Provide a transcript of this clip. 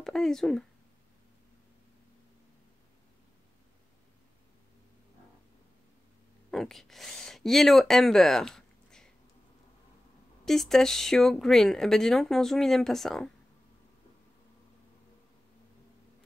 Allez, zoom. Donc, Yellow Amber. Pistachio Green. Eh ben dis donc, mon zoom, il aime pas ça. Hein.